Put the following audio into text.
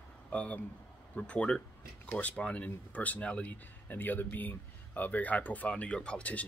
Reporter, correspondent, and personality, and the other being a very high-profile New York politician.